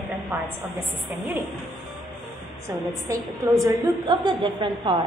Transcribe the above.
Different parts of the system unit. So let's take a closer look of the different parts.